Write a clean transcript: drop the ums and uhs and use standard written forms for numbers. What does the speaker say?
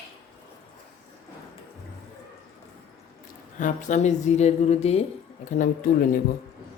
Half চামচ জিরের গুঁড়ো দিয়ে এখানে আমি তুলে নেব।